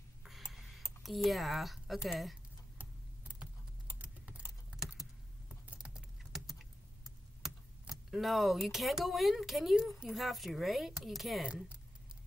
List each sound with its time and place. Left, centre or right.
0.2 s a sound: centre
2.8 s computer keyboard: centre
5.7 s keys jangling: centre
7.9 s speech: centre
11.4 s speech: centre